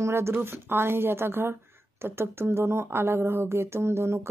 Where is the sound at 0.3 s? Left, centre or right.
Right.